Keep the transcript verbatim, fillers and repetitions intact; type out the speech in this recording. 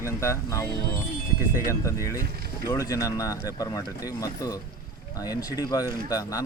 ನಾವು ಚಿಕಿತ್ಸೆಗೆ ಅಂತಂದು ಹೇಳಿ ಏಳು ಜನನ ರೆಫರ್ ಮಾಡಿರ್ತೀವಿ ಮತ್ತು N C D ಭಾಗದಿಂದ ನಾನು.